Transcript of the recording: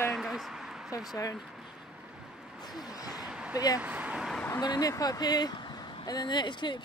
Swearing, guys. Sorry for swearing. But yeah, I'm going to nip up here, and then the next clip.